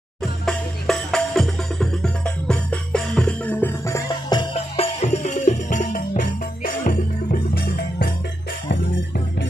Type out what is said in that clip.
(no speech)